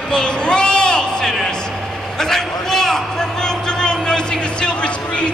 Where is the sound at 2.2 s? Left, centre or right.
Centre.